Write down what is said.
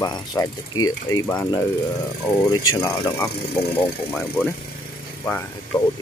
បាទសាច់តាគៀកអីបាទនៅ original ទាំងអស់បងបងពុកម៉ែបងប្អូនណាបាទកូដ។